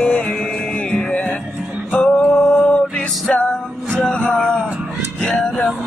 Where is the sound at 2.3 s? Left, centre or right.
Centre.